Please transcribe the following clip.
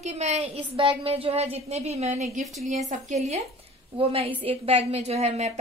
कि मैं इस बैग में जो है जितने भी मैंने गिफ्ट लिए हैं सबके लिए, वो मैं इस एक बैग में जो है मैं।